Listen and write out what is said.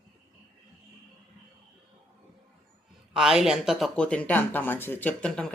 Oil ఎంత తక్కువ తింటే అంత మంచిది చెప్తుంటాను.